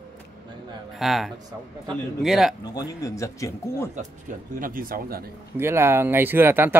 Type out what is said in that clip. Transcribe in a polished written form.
Đấy là À. 96. Nghĩa là nó có những đường giật chuyển cũ rồi. Giật chuyển từ năm 96 giờ đấy. Nghĩa là ngày xưa là tan.